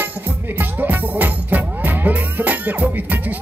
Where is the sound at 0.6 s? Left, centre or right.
Right.